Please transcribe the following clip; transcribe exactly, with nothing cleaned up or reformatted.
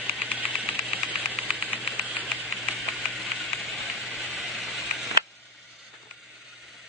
(no speech)